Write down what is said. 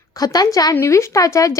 खतांच्या निविष्ठाच्या.